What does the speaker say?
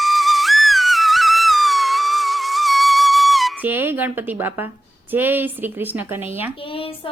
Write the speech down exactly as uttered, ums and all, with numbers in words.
Jay Ganpati Bapa, Jay Shri Krishna Kanaiya.